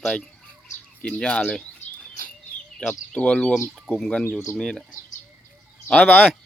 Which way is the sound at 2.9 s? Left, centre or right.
Centre.